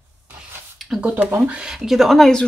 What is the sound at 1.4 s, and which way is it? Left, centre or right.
Speech, right.